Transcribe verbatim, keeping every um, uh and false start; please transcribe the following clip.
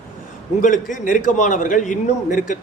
உங்களுக்கு நெருக்கமானவர்கள் இன்னும் நெருக்க.